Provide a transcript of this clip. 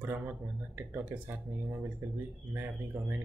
बुरा मत मानना, टिकटॉक के साथ नहीं हूँ मैं बिल्कुल भी। मैं अपनी गवर्नमेंट।